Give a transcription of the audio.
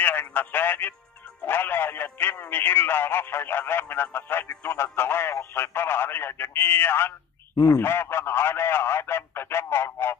المساجد، ولا يتم إلا رفع الأذان من المساجد دون الزوايا والسيطرة عليها جميعا، حفاظا على عدم تجمع المواطنين.